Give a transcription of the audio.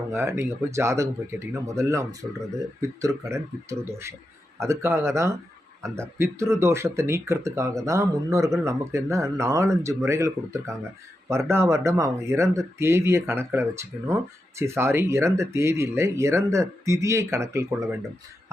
நீங்கள் போய் ஜாதகம் போய் கேட்டிங்கன்னா முதல்ல அவங்க சொல்கிறது பித்ருக்கடன், பித்ரு தோஷம். அதுக்காக தான் அந்த பித்ரு தோஷத்தை நீக்கிறதுக்காக தான் முன்னோர்கள் நமக்கு என்ன 4-5 முறைகள் கொடுத்துருக்காங்க. வருடா வருடம் அவங்க இறந்த தேதியை கணக்கில் வச்சுக்கணும். சாரி, இறந்த தேதி இல்லை, இறந்த திதியை கணக்கில் கொள்ள வேண்டும்.